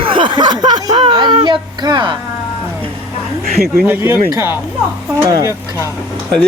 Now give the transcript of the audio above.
Alia ka. Kunyit kunyit. Alia ka. Alia ka.